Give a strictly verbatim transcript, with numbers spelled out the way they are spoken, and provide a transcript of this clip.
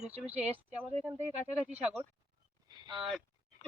ভেসে ভেসে এসছে। আমাদের এখান থেকে কাছাকাছি সাগর। আর।